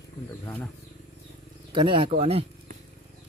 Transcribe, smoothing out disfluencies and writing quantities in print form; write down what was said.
Kung daghana. Kani ako ani.